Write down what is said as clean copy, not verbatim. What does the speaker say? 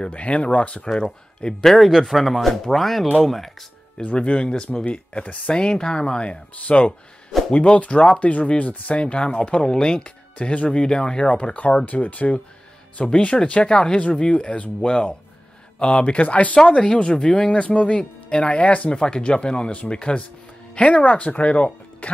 The Hand That Rocks the Cradle. A very good friend of mine, Brian Lomax, is reviewing this movie at the same time I am. So we both dropped these reviews at the same time. I'll put a link to his review down here. I'll put a card to it too. So be sure to check out his review as well. Because I saw that he was reviewing this movie and I asked him if I could jump in on this one because Hand That Rocks the Cradle